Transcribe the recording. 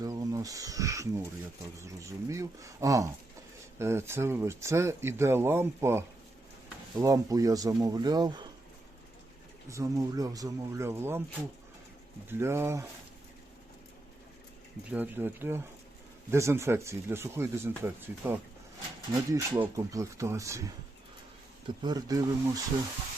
Це у нас шнур, я так зрозумів. А, це, вибач, це іде лампа. Лампу я замовляв. Замовляв лампу для дезінфекції, для сухої дезінфекції. Так, надійшла в комплектації. Тепер дивимося.